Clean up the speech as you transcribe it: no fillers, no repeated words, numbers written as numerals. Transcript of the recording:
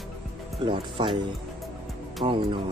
หลอดไฟ ห้องนอน